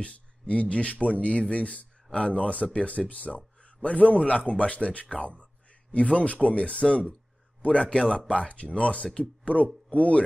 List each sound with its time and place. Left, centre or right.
0.0 s a man's voice: left